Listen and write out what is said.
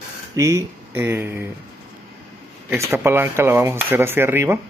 Y esta palanca la vamos a hacer hacia arriba.